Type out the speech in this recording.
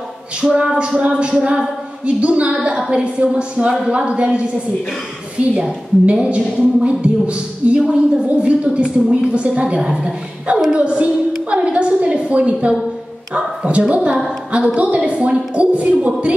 Chorava, chorava, chorava. E do nada apareceu uma senhora do lado dela e disse assim: filha, médico não é Deus. E eu ainda vou ouvir o teu testemunho que você está grávida. Ela olhou assim: olha, me dá seu telefone então. Ah, pode anotar. Anotou o telefone, confirmou 3